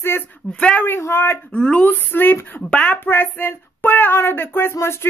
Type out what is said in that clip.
Very hard, lose sleep, buy presents, put it under the Christmas tree.